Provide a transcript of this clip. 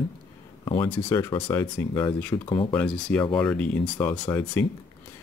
And once you search for SideSync, guys, it should come up, and as you see, I've already installed SideSync.